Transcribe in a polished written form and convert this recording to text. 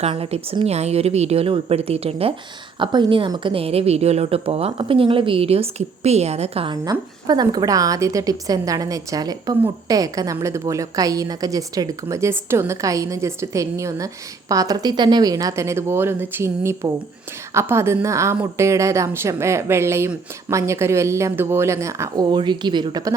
ടിപ്സും ഞാൻ ഈ ഒരു വീഡിയോയിൽ ഉൾപ്പെടുത്തിയിട്ടുണ്ട്. അപ്പോൾ ഇനി നമുക്ക് നേരെ വീഡിയോയിലോട്ട് പോവാം. അപ്പോൾ ഞങ്ങൾ വീഡിയോ സ്കിപ്പ് ചെയ്യാതെ കാണണം. അപ്പോൾ നമുക്കിവിടെ ആദ്യത്തെ ടിപ്സ് എന്താണെന്ന് വെച്ചാൽ, ഇപ്പോൾ മുട്ടയൊക്കെ നമ്മളിതുപോലെ കയ്യിൽ നിന്നൊക്കെ ജസ്റ്റ് എടുക്കുമ്പോൾ ജസ്റ്റ് ഒന്ന് കയ്യിൽ നിന്ന് ജസ്റ്റ് തെന്നി ഒന്ന് പാത്രത്തിൽ തന്നെ വീണാൽ തന്നെ ഇതുപോലെ ഒന്ന് ചിന്നിപ്പോവും. അപ്പോൾ അതിന്ന് ആ മുട്ടയുടെ അംശം വെള്ളയും മഞ്ഞക്കരും എല്ലാം ഇതുപോലെ അങ്ങ് ഒഴുകി വരും കേട്ടോ. അപ്പോൾ.